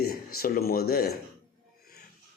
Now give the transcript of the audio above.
சொல்லும்போது.